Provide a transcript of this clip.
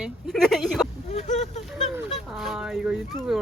근데 이거. 아, 이거 유튜브에.